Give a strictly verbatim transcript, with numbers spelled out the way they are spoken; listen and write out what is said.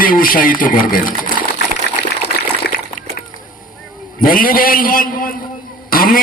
উৎসাহিত করবেন। বন্ধুগণ, আমি।